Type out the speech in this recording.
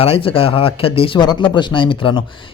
करायचं काय हा अख्ख्या देशभरातला प्रश्न आहे मित्रांनो.